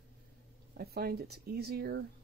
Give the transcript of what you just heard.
I find it's easier.